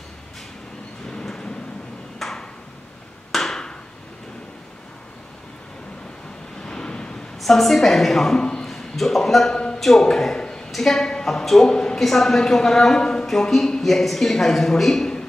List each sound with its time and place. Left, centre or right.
1.1 s a sound: centre
2.1 s ping: centre
3.3 s chop: centre
6.6 s waves: centre
7.3 s a woman's voice: centre
8.4 s a man's voice: centre
8.6 s a man's voice: centre